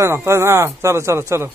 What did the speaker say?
Chalo, chalo, chalo, chalo.